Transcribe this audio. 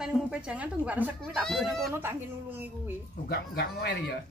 Ning pejangan tuh resek kuwi tak boleh kono tak nulungi kuwi. Enggak ngoer ya.